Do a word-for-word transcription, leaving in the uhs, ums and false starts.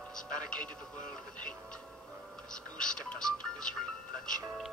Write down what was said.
Has barricaded the world with hate, has goose-stepped us into misery and bloodshed.